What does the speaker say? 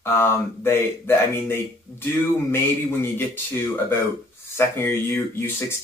I mean, they do maybe when you get to about second year U16.